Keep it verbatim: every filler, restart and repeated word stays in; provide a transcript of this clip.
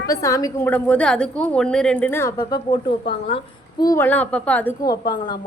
அப்போ சாமி கும்பிடும்போது அதுக்கும் ஒன்று ரெண்டுன்னு அப்பப்போ போட்டு வைப்பாங்களாம். பூவெல்லாம் அப்பப்போ அதுக்கும் வைப்பாங்களாமா.